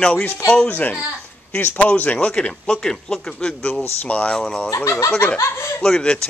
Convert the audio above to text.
No, he's posing. He's posing. Look at him. Look at him. Look at the little smile and all. Look at it. Look at it. Look at the.